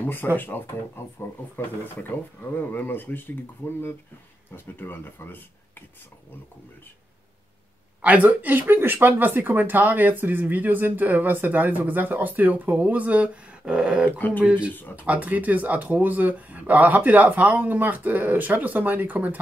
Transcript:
Man muss da echt aufpassen, was verkauft. Aber wenn man das Richtige gefunden hat, was mittlerweile der Fall ist, geht es auch ohne Kuhmilch. Also ich bin gespannt, was die Kommentare jetzt zu diesem Video sind, was der Daniel so gesagt hat. Osteoporose, Kuhmilch, Arthritis, Arthrose. Habt ihr da Erfahrungen gemacht? Schreibt das doch mal in die Kommentare.